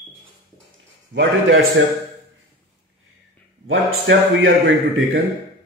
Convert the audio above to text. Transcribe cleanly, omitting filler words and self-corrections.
What is that step? What step we are going to take?